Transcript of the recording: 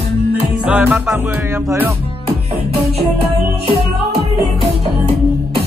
Đây, bát 30 anh em thấy không?